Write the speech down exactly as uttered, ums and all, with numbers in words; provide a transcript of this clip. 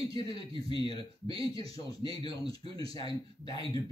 Beetje relativeren, beetje zoals Nederlanders kunnen zijn bij de.